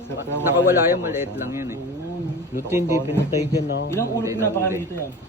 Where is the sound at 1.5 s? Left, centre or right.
Centre.